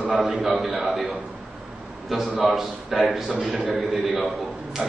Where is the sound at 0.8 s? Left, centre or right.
Right.